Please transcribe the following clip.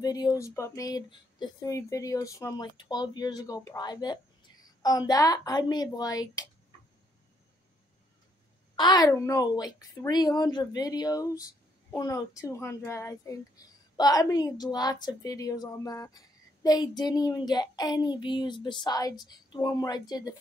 Videos, but made the 3 videos from like 12 years ago private. That I made like, I don't know, like 300 videos, or no, 200 I think. But I made lots of videos on that. They didn't even get any views besides the one where I did the